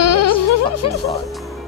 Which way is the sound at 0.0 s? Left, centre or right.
Left.